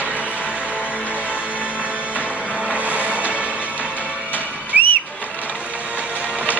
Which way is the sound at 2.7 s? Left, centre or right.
Right.